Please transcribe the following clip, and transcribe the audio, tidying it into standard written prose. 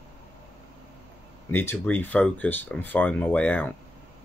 Need to refocus and find my way out.